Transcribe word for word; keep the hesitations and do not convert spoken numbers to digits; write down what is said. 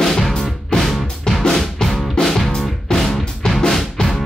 (no speech)